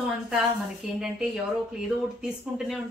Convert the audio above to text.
అంతా మనకి ఏంటంటే ఎవరో ఒకరు ఏదో ఒకటి తీసుకుంటూనే.